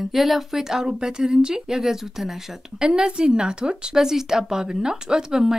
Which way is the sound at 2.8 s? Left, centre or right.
Right.